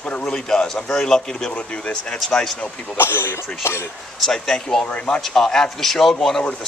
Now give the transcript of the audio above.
But it really does. I'm very lucky to be able to do this, and it's nice to know people that really appreciate it. So I thank you all very much. After the show, go on over to the